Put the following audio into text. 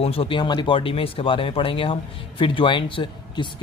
Bones होती हैं हमारी बॉडी में, इसके बारे में पढ़ेंगे हम। फिर जॉइंट्स किस